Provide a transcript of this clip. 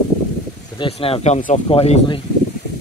So this now comes off quite easily.